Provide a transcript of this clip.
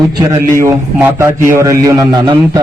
ಪೂಜ್ಯರಲ್ಲಿಯೂ ಮಾತಾಜಿಯವರಲ್ಲಿಯೂ ನನ್ನ ಅನಂತ.